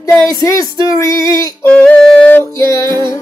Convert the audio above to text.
Today's history, oh yeah.